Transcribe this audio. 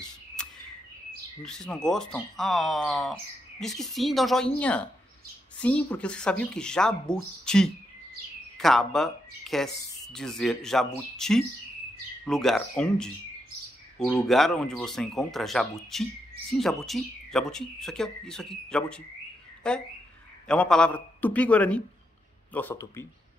Vocês não gostam? Ah, diz que sim, dá um joinha. Sim, porque vocês sabiam que jabuticaba quer dizer jabuti, lugar onde? O lugar onde você encontra jabuti? Sim, jabuti, jabuti, isso aqui, ó, isso aqui, jabuti. É uma palavra tupi-guarani, ou só tupi.